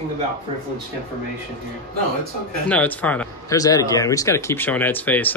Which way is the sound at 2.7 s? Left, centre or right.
Centre.